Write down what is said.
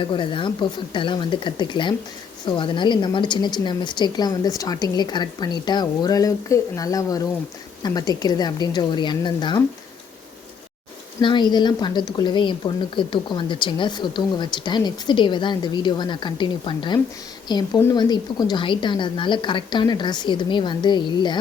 குறை தான், பர்ஃபெக்டாலாம் வந்து கற்றுக்கல. ஸோ அதனால் இந்த மாதிரி சின்ன சின்ன மிஸ்டேக்லாம் வந்து ஸ்டார்டிங்லேயே கரெக்ட் பண்ணிட்டா ஓரளவுக்கு நல்லா வரும் நம்ம தைக்கிறது அப்படின்ற ஒரு எண்ணம் தான். நான் இதெல்லாம் பண்ணுறதுக்குள்ளவே என் பொண்ணுக்கு தூக்கம் வந்துடுச்சுங்க. ஸோ தூங்க வச்சுட்டேன். நெக்ஸ்ட் டேவே தான் இந்த வீடியோவை நான் கண்டினியூ பண்ணுறேன். என் பொண்ணு வந்து இப்போ கொஞ்சம் ஹைட் ஆனதுனால கரெக்டான ட்ரெஸ் எதுவுமே வந்து இல்லை.